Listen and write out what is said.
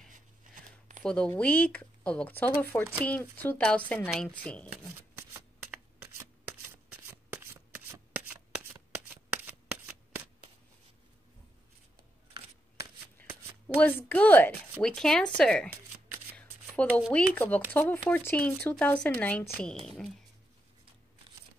For the week of October 14, 2019. Was good with Cancer for the week of October 14, 2019.